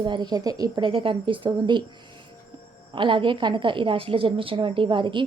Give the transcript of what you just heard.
వారికి అయితే ఇప్పుడైతే కనిపిస్తూ ఉంది. అలాగే కనుక ఈ రాశిలో జన్మించినటువంటి వారికి.